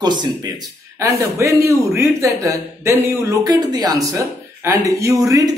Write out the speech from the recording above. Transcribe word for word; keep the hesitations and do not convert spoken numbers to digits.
question page. And when you read that, uh, then you locate the answer and you read.